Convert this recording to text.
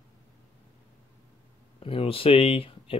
And we'll see it